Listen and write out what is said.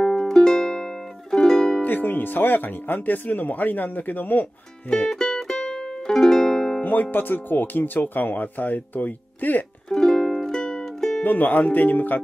っていう風に爽やかに安定するのもありなんだけども、もう一発こう緊張感を与えといて、どんどん安定に向かっ